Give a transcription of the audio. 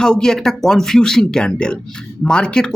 গিয়ে একটা confusing candle market.